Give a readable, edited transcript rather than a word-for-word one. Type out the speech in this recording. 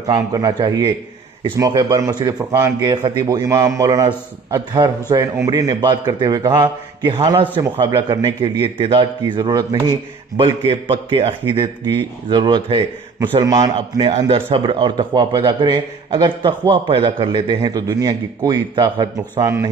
काम करना चाहिए। इस मौके पर मस्जिद फुरकान के खतीब इमाम मौलाना अतहर हुसैन उमरी ने बात करते हुए कहा कि हालात से मुकाबला करने के लिए तादाद की ज़रूरत नहीं बल्कि पक्के अकीदत की ज़रूरत है। मुसलमान अपने अंदर सब्र और तकवा पैदा करें। अगर तकवा पैदा कर लेते हैं तो दुनिया की कोई ताकत नुकसान नहीं।